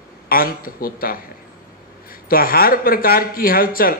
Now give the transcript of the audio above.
अंत होता है। तो हर प्रकार की हलचल।